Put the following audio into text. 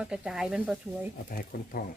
กระจายมันบ่สวย เอาไปให้คนท้อง